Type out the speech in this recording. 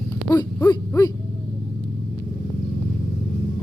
Uy, uy, uy.